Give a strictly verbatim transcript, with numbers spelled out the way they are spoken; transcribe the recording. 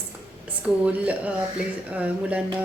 School आपले अ, मुलांना.